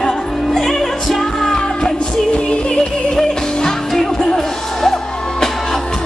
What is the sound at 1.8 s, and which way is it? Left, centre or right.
Music, left.